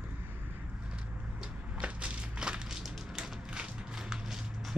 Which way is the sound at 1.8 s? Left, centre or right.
Right.